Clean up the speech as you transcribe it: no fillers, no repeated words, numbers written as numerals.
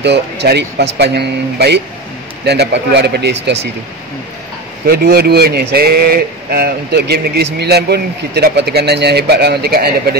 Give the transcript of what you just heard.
Untuk cari pas-pas yang baik dan dapat keluar daripada situasi itu. Kedua-duanya, saya untuk game Negeri Sembilan pun kita dapat tekanan yang hebat lah, orang cakap daripada.